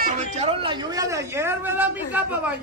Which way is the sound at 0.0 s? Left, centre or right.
Right.